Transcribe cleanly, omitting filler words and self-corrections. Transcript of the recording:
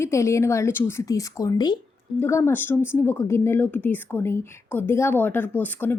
తెలియని వాళ్ళు చూసి తీసుకోండి. ముందుగా మష్రూమ్స్ని ఒక గిన్నెలోకి తీసుకొని కొద్దిగా వాటర్ పోసుకొని.